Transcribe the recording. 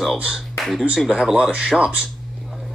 They do seem to have a lot of shops.